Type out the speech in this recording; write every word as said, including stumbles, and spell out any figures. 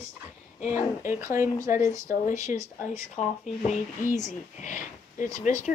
And it claims that it's delicious iced coffee made easy. It's Mister